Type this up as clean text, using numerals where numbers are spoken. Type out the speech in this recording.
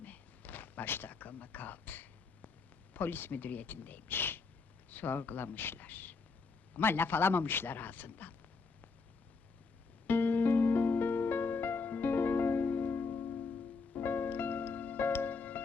Mi? Başta akıl mı kaldı? Polis müdüriyetindeymiş. Sorgulamışlar. Ama laf alamamışlar ağzından.